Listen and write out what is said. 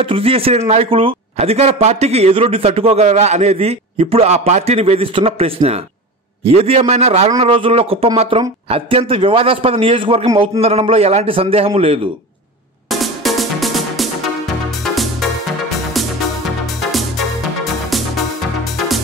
తృతీయ శ్రేణి నాయకులు అధికార పార్టీకి ఎదురొడ్డి తట్టుకోగలరా అనేది ఇప్పుడు ఆ పార్టీని వేధిస్తున్న ప్రశ్న. ఏది ఏమైనా రానున్న రోజుల్లో కుప్పం మాత్రం అత్యంత వివాదాస్పద నియోజకవర్గం అవుతుందనడంలో ఎలాంటి సందేహము లేదు.